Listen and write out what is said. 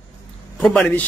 Run baan idin.